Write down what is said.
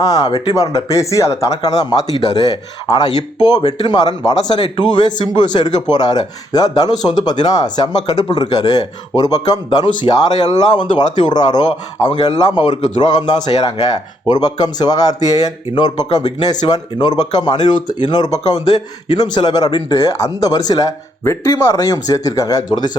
வெற்றிமாறன் பேசி அதை தனக்கானதாக மாற்றிக்கிட்டாரு. ஆனால் இப்போ வெற்றிமாறன் வடசென்னை 2வே சிம்பு வச்சு எடுக்க போறாரு. இதான் தனுஷ் வந்து பார்த்தீங்கன்னா செம்ம கடுப்பில் இருக்காரு. ஒரு பக்கம் தனுஷ் யாரையெல்லாம் வந்து வளர்த்தி விடுறாரோ அவங்க எல்லாம் அவருக்கு துரோகம் தான் செய்கிறாங்க. ஒரு பக்கம் சிவகார்த்திகேயன், இன்னொரு பக்கம் விக்னேஷ் சிவன், இன்னொரு பக்கம் அனிருத், இன்னொரு பக்கம் வந்து இன்னும் சில பேர் அப்படின்ட்டு அந்த வரிசையில் வெற்றிமாறனையும் சேர்த்திருக்காங்க. துரதிருஷ்ட.